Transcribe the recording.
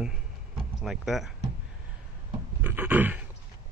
Like that.